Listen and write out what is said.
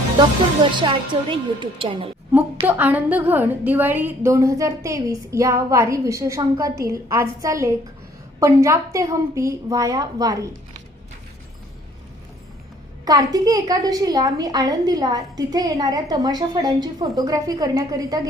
Doctor Varsha Achchaure YouTube channel. मुक्त आनंदघन दिवाळी 2023 या वारी विशेषांकातील आजचा लेख, पंजाब ते हम्पी वाया वारी. कार्तिकी एकादशीला मी आळंदीला तिथे येणाऱ्या तमाशा फडांची फोटोग्राफी करण्याकरिता.